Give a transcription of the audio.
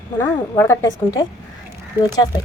మనం వడకట్టేసుకుంటే ఇవి వచ్చేస్తాయి.